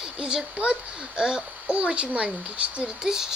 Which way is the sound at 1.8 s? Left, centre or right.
Right.